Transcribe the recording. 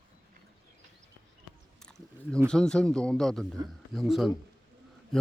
영선 선생님도 온다던데. 영선.